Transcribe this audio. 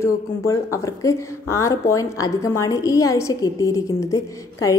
നോക്കുമ്പോൾ അവർക്ക് 6 പോയിന്റ് അധികമാണ് ഈ ആഴ്ച കിട്ടിയിരിക്കുന്നത്.